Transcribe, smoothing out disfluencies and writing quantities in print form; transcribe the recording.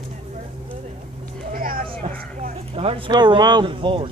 Yeah, she was squatting. Let's go, Ramon.